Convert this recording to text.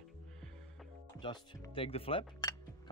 Just take the flap.